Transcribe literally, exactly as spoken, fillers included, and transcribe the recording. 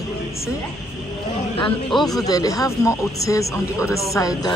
See? And over there, they have more hotels on the other side.